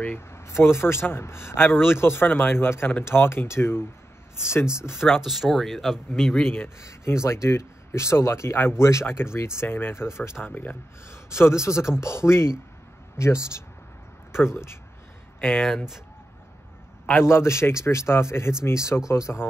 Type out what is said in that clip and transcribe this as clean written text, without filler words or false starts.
For the first time. I have a really close friend of mine who I've kind of been talking to since throughout the story of me reading it. And he's like, dude, you're so lucky. I wish I could read Sandman for the first time again. So this was a complete just privilege. And I love the Shakespeare stuff. It hits me so close to home.